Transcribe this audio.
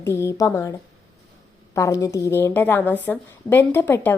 ദീപമാണ്. പറഞ്ഞു തീരേണ്ട താമസം ബന്ധപ്പെട്ട.